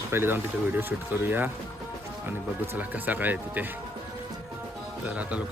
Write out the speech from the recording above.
पहिले जाऊन तिथे व्हिडिओ शूट करूया आणि बघू चला कसा काय आहे तिथे. तर आता लोक.